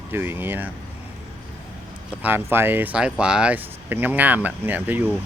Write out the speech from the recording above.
อยู่อย่างนี้นะครับ สะพานไฟซ้ายขวาเป็นง่ามๆอ่ะเนี่ยมันจะอยู่